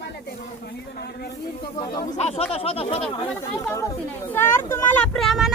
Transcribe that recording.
Sir, तुम्हाला प्रेमानं.